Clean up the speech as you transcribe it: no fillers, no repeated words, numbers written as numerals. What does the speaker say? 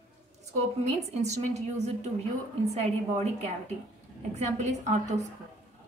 Scope means instrument used to view inside a body cavity. Example is arthroscope.